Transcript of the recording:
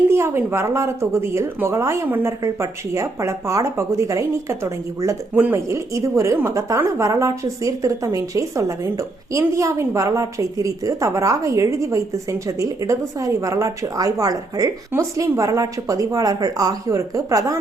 இந்தியாவின் வரலாறு தொகுதியில் முகலாய மன்னர்கள் பற்றிய பல பாடப்பகுதிகளை நீக்கத் தொடங்கியுள்ளது. உண்மையில் இது ஒரு மகத்தான வரலாற்று சீர்திருத்தம் என்றே சொல்ல வேண்டும். இந்தியாவின் வரலாற்றை திரித்து தவறாக எழுதி வைத்து சென்றதில் இடதுசாரி வரலாற்று ஆய்வாளர்கள், முஸ்லிம் வரலாற்று பதிவாளர்கள் ஆகியோருக்கு பிரதான